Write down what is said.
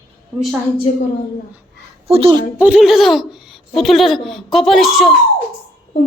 তুমি সাহায্য করো আল্লাহ। পুতুলটা দাও, পুতুলটার কপাল।